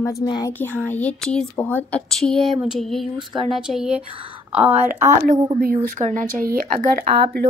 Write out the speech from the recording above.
समझ में आया कि हाँ ये चीज़ बहुत अच्छी है, मुझे ये यूज़ करना चाहिए और आप लोगों को भी यूज़ करना चाहिए। अगर आप लोग।